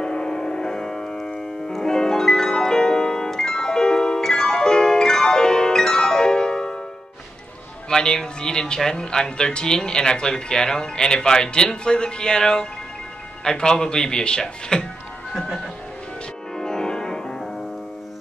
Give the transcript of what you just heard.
My name is Eden Chen. I'm 13 and I play the piano. And if I didn't play the piano, I'd probably be a chef.